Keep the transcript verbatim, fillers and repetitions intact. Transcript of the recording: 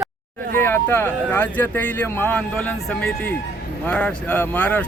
जे आता राज्य तेली महाआंदोलन समिती महाराष्ट्र महाराष्ट्र.